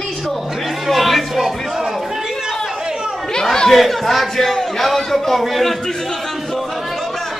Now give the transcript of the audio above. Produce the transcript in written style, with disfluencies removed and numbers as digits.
Близко. Близко, близко, близко. Так же я вам то повім.